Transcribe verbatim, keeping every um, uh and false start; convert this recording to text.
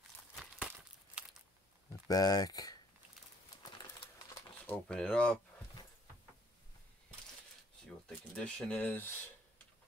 The back. Let's open it up. See what the condition is.